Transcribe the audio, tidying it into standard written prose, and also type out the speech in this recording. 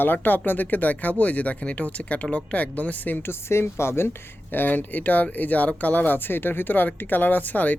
কালারটা আপনাদেরকে দেখাবো। এই যে দেখেন, এটা হচ্ছে ক্যাটালগটা, একদমই same to same পাবেন। অ্যান্ড এটার এই যে আরও কালার আছে, এটার ভিতরে আরেকটি কালার আছে, আর।